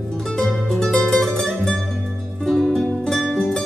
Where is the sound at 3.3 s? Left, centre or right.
Centre.